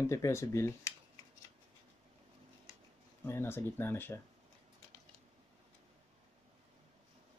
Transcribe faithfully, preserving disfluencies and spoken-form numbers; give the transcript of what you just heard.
twenty peso bill. Ayan, nasa gitna na siya.